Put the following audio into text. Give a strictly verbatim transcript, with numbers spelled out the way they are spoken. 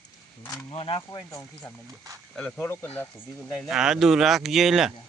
નો નાખવું હોય ને તો હું ખિસ્સામાં નાખી દઉં. એટલે થોડુંક જ નાખું, બીજું નહીં. આદુ રાખજે એલા.